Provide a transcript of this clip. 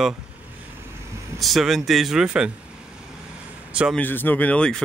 7 days roofing. So that means it's not going to leak for